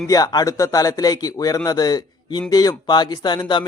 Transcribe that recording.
India അടുത്ത തലത്തിലേക്ക് ഉയർന്നത്. ഇന്ത്യയും പാകിസ്ഥാനും തമ്മിൽ.